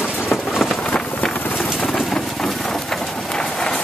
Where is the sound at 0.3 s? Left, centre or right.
Centre.